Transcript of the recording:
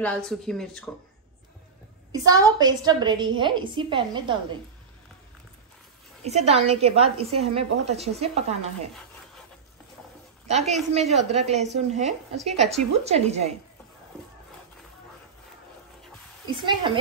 लाल सूखी मिर्च को। पिसा हुआ पेस्ट अब रेडी है, इसी पैन में डाल दें। इसे डालने के बाद इसे हमें बहुत अच्छे से पकाना है ताकि इसमें जो अदरक लहसुन है उसकी कच्ची बू चली जाए। इसमें हमें